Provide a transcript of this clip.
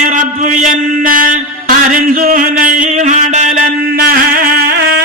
ரப்பு என்ன அருஞ்சூனை கடலென்ன.